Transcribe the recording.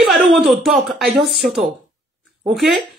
If I don't want to talk, I just shut up. Okay?